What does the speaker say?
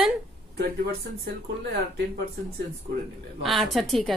20% sell করলে আর 10% change করে নিলে। আচ্ছা, ঠিক আছে।